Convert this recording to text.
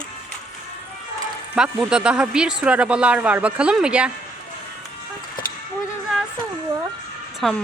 Bak burada daha bir sürü arabalar var. Bakalım mı gel. Burada zaten bu. Tamam.